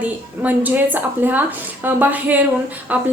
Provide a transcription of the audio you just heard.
म्हणजेच आपल्या बाहेरून आपल्या.